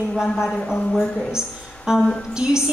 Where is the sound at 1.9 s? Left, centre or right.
Centre.